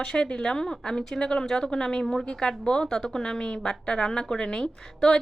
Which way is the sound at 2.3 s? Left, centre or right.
Centre.